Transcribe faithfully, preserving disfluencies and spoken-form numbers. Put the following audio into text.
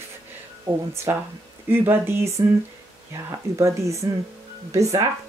Und zwar über diesen, ja, über diesen besagten